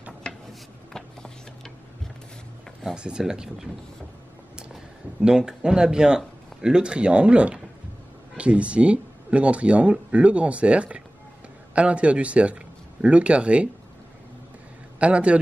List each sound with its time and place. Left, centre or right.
0.3 s a sound: centre
2.8 s speech: centre
5.2 s speech: centre
15.0 s speech: centre